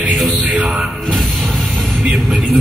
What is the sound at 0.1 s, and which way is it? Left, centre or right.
Mantra, centre.